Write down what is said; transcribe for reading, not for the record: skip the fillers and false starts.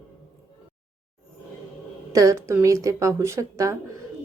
तर तुम्ही इथे पाहू शकता.